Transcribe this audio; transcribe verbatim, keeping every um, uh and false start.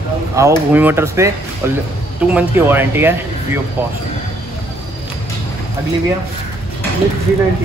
आओ भूमि मोटर्स पे, और टू मंथ की वारंटी है free of cost. अगली भैया? ये थ्री नाइन्टी।